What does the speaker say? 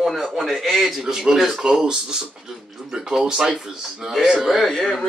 On the edge and keeping This really a closed. This been closed ciphers. You know what I'm saying? Yeah.